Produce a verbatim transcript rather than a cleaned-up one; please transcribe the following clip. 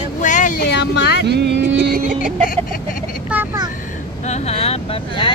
Huele a mal. Mm. Papá. Ajá, papi.